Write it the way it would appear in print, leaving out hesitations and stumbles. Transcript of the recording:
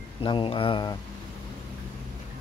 Ng